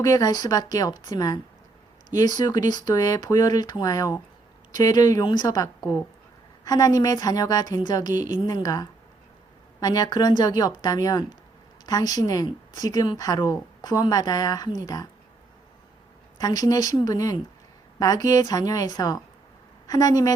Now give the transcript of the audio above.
지옥에 갈 수밖에 없지만 예수 그리스도의 보혈을 통하여 죄를 용서받고 하나님의 자녀가 된 적이 있는가? 만약 그런 적이 없다면 당신은 지금 바로 구원받아야 합니다. 당신의 신분은 마귀의 자녀에서 하나님의